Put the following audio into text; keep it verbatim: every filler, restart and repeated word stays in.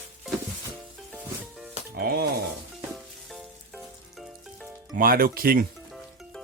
อ๋อ มาเดลคิง.